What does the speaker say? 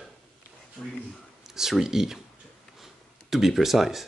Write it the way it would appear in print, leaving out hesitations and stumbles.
3E, to be precise.